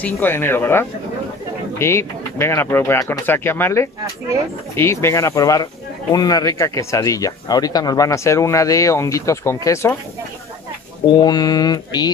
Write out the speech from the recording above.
5 de enero, ¿verdad? Y vengan a conocer aquí a Marle. Así es. Y vengan a probar una rica quesadilla. Ahorita nos van a hacer una de honguitos con queso. Y